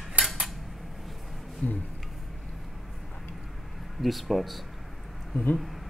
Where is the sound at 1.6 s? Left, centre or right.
Left.